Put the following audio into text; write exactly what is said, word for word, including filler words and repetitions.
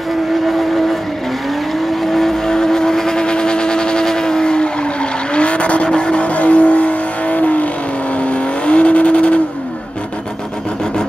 (no speech)